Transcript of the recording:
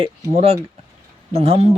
Murag nanghambog.